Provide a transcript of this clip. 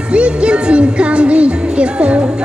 Slik en ting kan du ikke få.